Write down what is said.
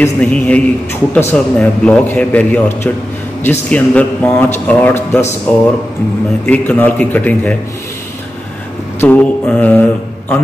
नहीं है, ये छोटा सा ब्लॉक है बहरिया ऑर्चर्ड, जिसके अंदर 5, 8, 10 और 1 कनाल की कटिंग है। तो आने